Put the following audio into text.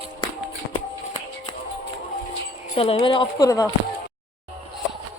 চলো এবারে অফ করে দাও।